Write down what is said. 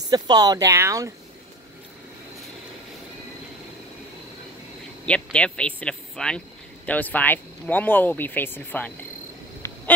To fall down. Yep, they're facing the front. Those five. One more will be facing front.